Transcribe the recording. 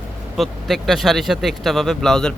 প্রত্যেকটা শাড়ির সাথে এক্সট্রাভাবে ব্লাউজের।